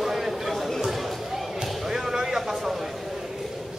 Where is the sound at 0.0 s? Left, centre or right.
Centre.